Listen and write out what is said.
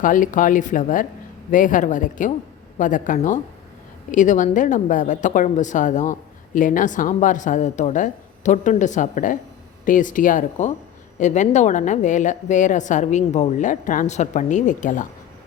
Cauliflower வேகிற வரைக்கும் வதக்கணும். இது வந்து நம்ம வெத்த குழம்பு சாதம் இல்லைன்னா சாம்பார் சாதத்தோட தொட்டுண்டு சாப்பிட டேஸ்டியாக இருக்கும். இது வெந்த உடனே வேறு சர்விங் பவுலில் ட்ரான்ஸ்ஃபர் பண்ணி வைக்கலாம்.